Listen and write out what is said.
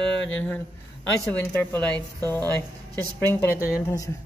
Ay, sa winter pala ito. Ay, sa spring pala ito. Yan pala.